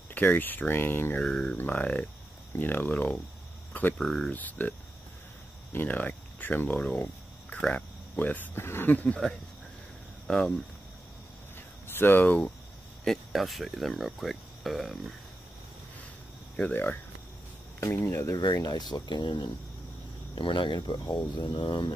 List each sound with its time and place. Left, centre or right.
0.1 s speech: left
1.2 s speech: centre
1.6 s speech: left
4.0 s speech: centre
4.3 s speech: left
10.2 s speech: centre
11.5 s a sound: left
13.0 s speech: centre
16.7 s speech: left
17.7 s speech: left
18.3 s speech: left
21.5 s speech: left